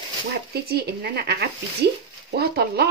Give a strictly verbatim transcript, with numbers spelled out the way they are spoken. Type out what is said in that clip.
وهبتدي ان أنا اعبي دي وهطلع.